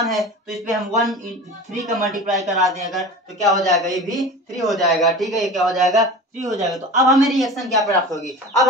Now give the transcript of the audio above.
है, तो इस पे हम 1 3 का मल्टीप्लाई करा दें अगर, तो क्या हो जाएगा, ये भी 3 हो जाएगा, ठीक है, ये क्या हो जाएगा, 3 हो जाएगा। तो अब हमें रिएक्शन क्या प्राप्त होगी, अब।